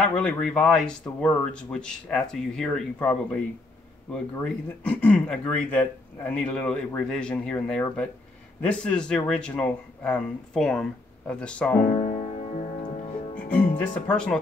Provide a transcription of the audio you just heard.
Not really revised the words, which after you hear it, you probably will agree that I need a little revision here and there, but this is the original form of the song. This is a personal